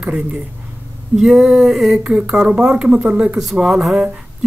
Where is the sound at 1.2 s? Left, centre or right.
Centre.